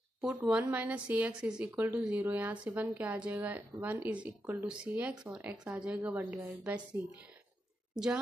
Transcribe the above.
Put 1 minus c x is equal to 0, यहाँ से 1 क्या आ जाएगा, 1 is equal to c x और x आ जाएगा 1 डिवाइड बाई सी। जहाँ।